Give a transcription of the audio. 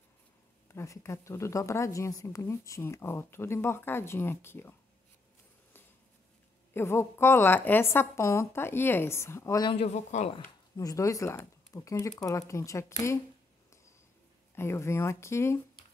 Pra ficar tudo dobradinho assim, bonitinho. Ó, tudo emborcadinho aqui, ó. Eu vou colar essa ponta e essa. Olha onde eu vou colar, nos dois lados. Um pouquinho de cola quente aqui. Aí, eu venho aqui.